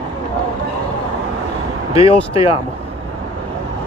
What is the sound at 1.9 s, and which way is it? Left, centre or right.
Speech, left.